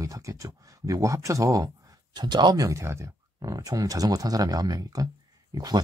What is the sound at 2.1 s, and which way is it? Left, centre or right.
Speech, right.